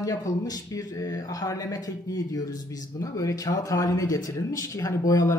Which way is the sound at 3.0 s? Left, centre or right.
Left.